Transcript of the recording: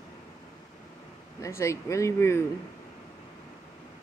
That's like really rude.